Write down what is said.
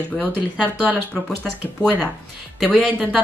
Voy a utilizar todas las propuestas que pueda. Te voy a intentar